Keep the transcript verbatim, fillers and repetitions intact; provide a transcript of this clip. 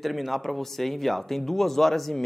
Terminar para você enviar. Tem duas horas e meia.